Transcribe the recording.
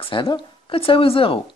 هذا كتساوي zéro.